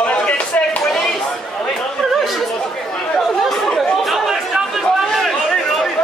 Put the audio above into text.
Get set, Winnie.